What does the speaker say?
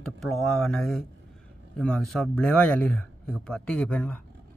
တပျီအါဘၣ်နာ်က့ ယမၤကစီဘျဲဘၣ်ယၤလံဒီး ယကပာ်တ့ၢ်က့ၤဖဲန့ၣ်လီၤ.